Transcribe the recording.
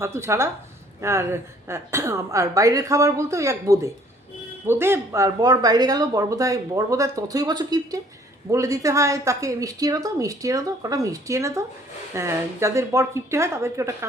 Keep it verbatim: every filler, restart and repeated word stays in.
ছাতু ছাড়া আর আর বাইরের খাবার বলতে ওই এক বোঁদে বোঁদে। আর বর বাইরে গেল, বর বোধহয় বর বোধহয় তথৈবচ কিপটে, বলে দিতে হয় তাকে মিষ্টি এনে তো, মিষ্টি এনে তো, কটা মিষ্টি এনে তো। যাদের বর কিপটে হয় তাদেরকে ওটা।